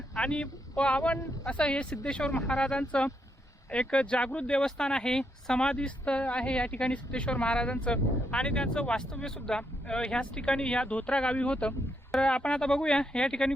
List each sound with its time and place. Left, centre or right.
0.2 s speech: centre